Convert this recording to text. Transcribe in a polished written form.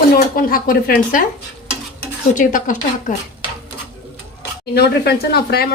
ನೋಡ್ಕೊಂಡು ಹಾಕೋರಿ ಫ್ರೆಂಡ್ಸ, ರುಚಿಗೆ ತಕ್ಕಷ್ಟು ಹಾಕೋರಿ. ನೋಡ್ರಿ ಫ್ರೆಂಡ್ಸ್, ನಾವು ಫ್ರೈ.